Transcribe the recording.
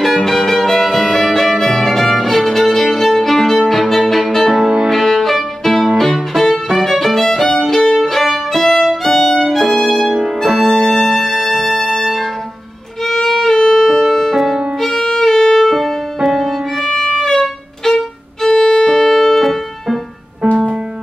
(no speech)